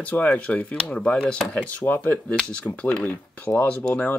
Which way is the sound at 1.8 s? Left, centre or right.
Left.